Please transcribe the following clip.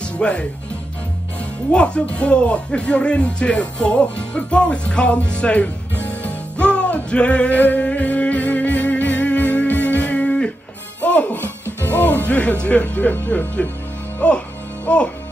Way. What a bore if you're in tier 4, but Boris can't save the day. Oh, oh dear, dear, dear, dear, dear. Oh, oh.